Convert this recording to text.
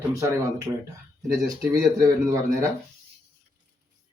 ഐറ്റംസാണ് വന്നിട്ടുള്ളത് കേട്ടോ. ഇതിന്റെ ചെസ്റ്റ് വീതി എത്ര വരുന്നത് പറഞ്ഞുതരാം.